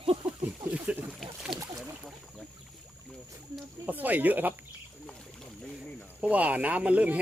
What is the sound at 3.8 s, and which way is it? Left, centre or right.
Speech, right.